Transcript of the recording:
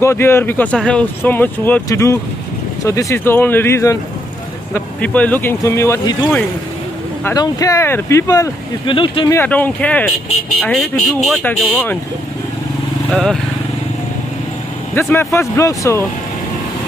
Go there because I have so much work to do. So this is the only reason the people looking to me what he doing. I don't care, people. If you look to me, I don't care. I have to do what I want. This is my first blog, so.